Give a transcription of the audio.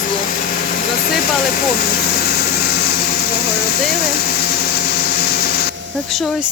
Засипали повністю. Загородили. Так що ось.